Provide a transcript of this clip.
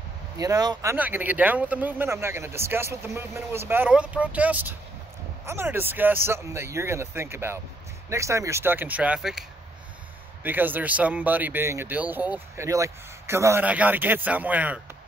You know, I'm not going to get down with the movement. I'm not going to discuss what the movement was about or the protest. I'm going to discuss something that you're going to think about. Next time you're stuck in traffic because there's somebody being a dillhole and you're like, come on, I got to get somewhere.